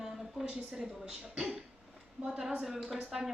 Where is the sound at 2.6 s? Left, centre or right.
Centre.